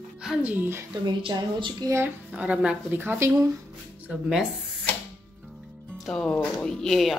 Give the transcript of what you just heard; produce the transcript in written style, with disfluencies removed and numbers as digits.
हाँ जी, तो मेरी चाय हो चुकी है और अब मैं आपको दिखाती हूँ सब मेस। तो ये।